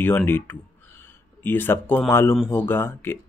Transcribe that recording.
D1 D2। ये सबको मालूम होगा कि।